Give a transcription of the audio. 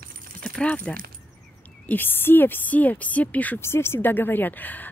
Это правда. И все, все, все пишут, все всегда говорят.